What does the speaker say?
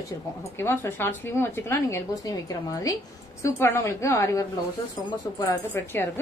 வச்சிருக்கோம். ஓகேவா? So short ஸ்லீவும் வச்சுக்கலாம், நீங்க எல்போ ஸ்லீவ் வைக்கிற மாதிரி சூப்பரான உங்களுக்கு ஆரி ஒர்க் பிளவுசஸ் ரொம்ப சூப்பரா இருக்கு, ப்ரெட்டியா இருக்கு.